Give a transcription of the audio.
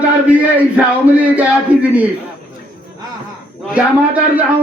আর বিয়ে আওয়ামী লীগ একই জিনিস। জামাত আর।